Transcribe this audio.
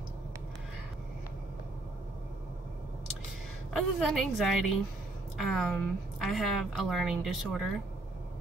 Other than anxiety, I have a learning disorder.